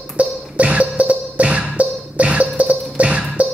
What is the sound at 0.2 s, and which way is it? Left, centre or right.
Music, right.